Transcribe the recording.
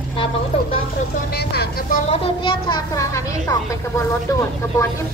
ตามถูกต้องครบถ้วนแน่ค่ะขบวนรถด่วนเทียบชานสถานี2เป็นขบวนรถด่วนขบวนที่